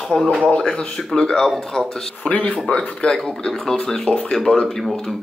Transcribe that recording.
Gewoon nogmaals echt een superleuke avond gehad. Dus voor nu in ieder geval bedankt voor het kijken. Hopelijk heb je genoten van deze vlog. Vergeet een blauw duimpje omhoog doen.